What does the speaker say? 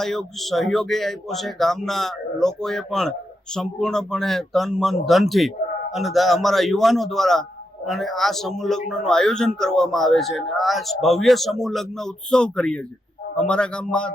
સહયોગે આપ્યો છે. ગામના લોકોએ પણ સંપૂર્ણપણે તન મન ધનથી અને અમારા યુવાનો દ્વારા અને આ સમૂહ લગ્નનું આયોજન કરવામાં આવે છે અને આ ભવ્ય સમૂહ લગ્ન ઉત્સવ કરીએ છીએ અમારા ગામમાં.